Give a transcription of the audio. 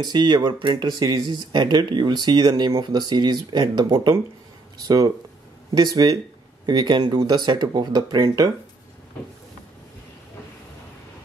See, our printer series is added. You will see the name of the series at the bottom. So this way we can do the setup of the printer.